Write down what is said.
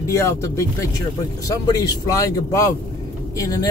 Idea of the big picture, but somebody's flying above in an